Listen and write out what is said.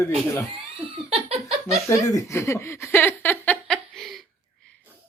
দিয়েছিলাম, মুখটাতে দিয়েছিলাম।